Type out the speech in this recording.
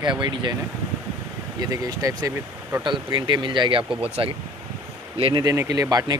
है वही डिजाइन है। ये देखिए इस टाइप से भी टोटल प्रिंटें मिल जाएगी आपको बहुत सारी, लेने देने के लिए, बांटने।